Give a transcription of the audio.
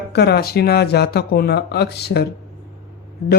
કર્ક રાશિના જાતકોના અક્ષર ડ.